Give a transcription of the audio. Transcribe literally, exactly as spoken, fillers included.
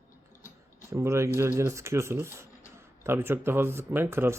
Şimdi burayı güzelce sıkıyorsunuz. Tabii çok da fazla sıkmayın, kırarsınız.